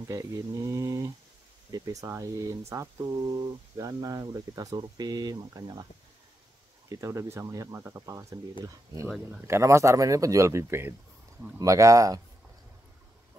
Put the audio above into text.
Kayak gini, dipisahin satu, Gana udah kita survei, makanya lah kita udah bisa melihat mata kepala sendiri lah, itu aja lah. Karena Mas Tarmin ini penjual bibit, maka.